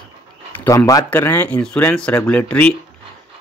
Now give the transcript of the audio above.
तो हम बात कर रहे हैं इंश्योरेंस रेगुलेटरी।